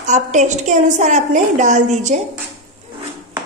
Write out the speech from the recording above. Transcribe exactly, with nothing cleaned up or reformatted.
आप टेस्ट के अनुसार आपने डाल दीजिए।